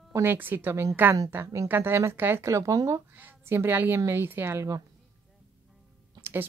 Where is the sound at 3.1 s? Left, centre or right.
Right.